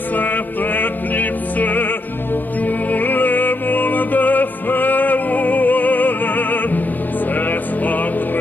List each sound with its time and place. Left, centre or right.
0.1 s music: left